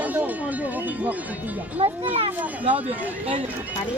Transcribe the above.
મસ્ત લાગે. લાવ બે.